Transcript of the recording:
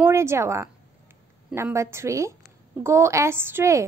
মরে যাওয়া। Number 3, go astray.